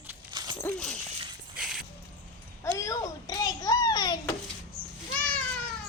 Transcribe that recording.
अयो, ड्रॅगन.